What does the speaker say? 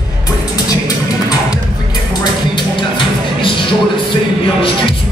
But it did change me. I'll never forget where I came from. That's because it's sure that saved me on the streets.